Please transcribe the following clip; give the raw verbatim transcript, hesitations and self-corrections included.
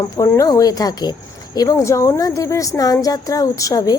সম্পন্ন হয়ে থাকে এবং জগন্নাথ দেবের স্নানযাত্রা উৎসবে।